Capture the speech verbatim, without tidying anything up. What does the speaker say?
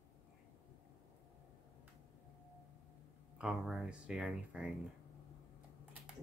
Can't really see anything.